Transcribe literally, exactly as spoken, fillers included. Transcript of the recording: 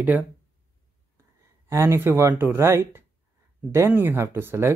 Reader. And if you want to write, then you have to select.